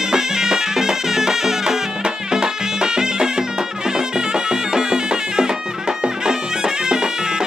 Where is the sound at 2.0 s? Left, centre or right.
Right.